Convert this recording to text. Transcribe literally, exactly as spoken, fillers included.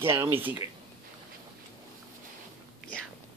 Tell me secret. Yeah.